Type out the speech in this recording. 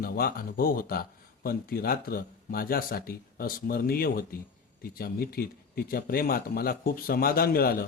नवा अनुभव होता, पण ती रात्र माझ्यासाठी अस्मरणीय होती. तिच्या मिठीत, तिच्या प्रेमात मला खूप समाधान मिळालं.